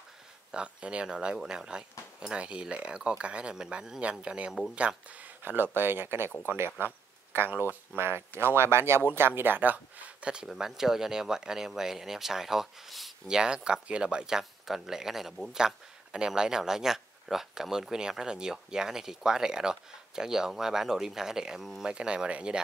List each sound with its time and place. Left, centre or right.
0.5 s speech: centre
13.4 s speech: centre